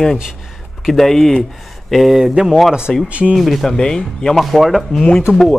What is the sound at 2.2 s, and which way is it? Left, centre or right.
Speech, centre.